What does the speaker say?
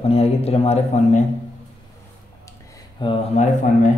आएगी। तो हमारे फ़ोन में।